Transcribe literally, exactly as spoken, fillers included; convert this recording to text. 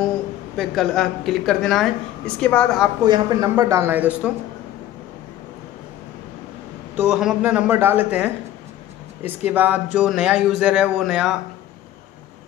पे कल क्लिक कर देना है। इसके बाद आपको यहाँ पे नंबर डालना है दोस्तों, तो हम अपना नंबर डाल लेते हैं। इसके बाद जो नया यूज़र है वो नया।